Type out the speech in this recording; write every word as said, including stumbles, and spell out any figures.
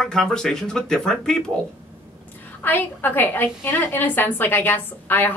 Conversations with different people. I, okay, like in a, in a sense, like I guess I